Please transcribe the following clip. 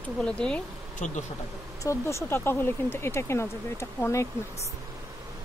একটু বলে দিই, 1400 টাকা। 1400 টাকা হলে কিন্তু এটা কেনা যাবে, এটা অনেক নাইস।